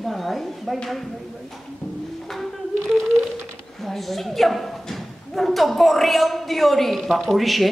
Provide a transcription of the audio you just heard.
Bai. Bai. Zein bulto gorri handi hori? Ba, horixe.